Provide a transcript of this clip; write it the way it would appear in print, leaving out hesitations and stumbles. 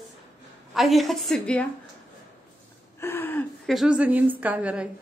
А я себе хожу за ним с камерой.